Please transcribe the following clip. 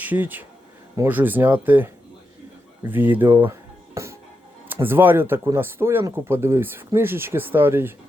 Можу зняти відео. Зварю таку настоянку, подивився в книжечки старій.